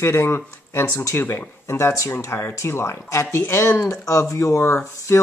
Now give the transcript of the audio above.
Fitting, and some tubing, and that's your entire Teeline. At the end of your fill